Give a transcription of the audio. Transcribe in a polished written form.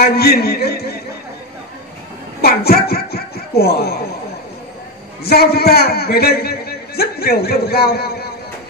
Nhìn cái bản sắc của Dao chúng ta về đây, rất nhiều dân tộc Dao.